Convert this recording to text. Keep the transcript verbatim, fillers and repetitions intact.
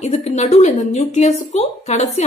இதுக்கு நடுவுல இந்த நியூக்ளியஸுக்கும் கடைசி.